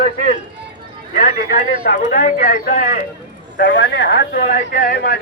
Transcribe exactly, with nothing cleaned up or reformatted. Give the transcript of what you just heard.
या ठिकाणी सामुदायिक यायचं आहे. सर्वांनी हात जोडायचे आहे. माझ्या.